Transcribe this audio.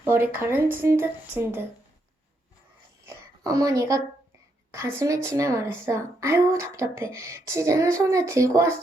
머리칼은 찐득찐득. 어머니가 가슴을 치며 말했어. 아유, 답답해. 치즈는 손에 들고 왔어.